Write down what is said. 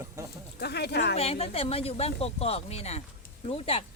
ก็ให้ถ่าย ลุงแหวงตั้งแต่มาอยู่บ้านกกอกนี่นะรู้จัก